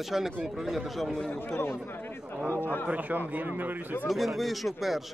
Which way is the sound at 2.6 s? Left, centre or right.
Left.